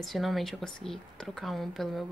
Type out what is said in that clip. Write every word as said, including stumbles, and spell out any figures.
Finalmente eu consegui trocar um pelo meu.